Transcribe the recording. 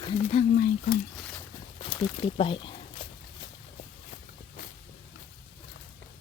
หันทางใหม่ก่อน ปิดไว้